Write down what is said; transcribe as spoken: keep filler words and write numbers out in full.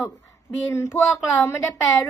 บิน พวกเราไม่ได้แปร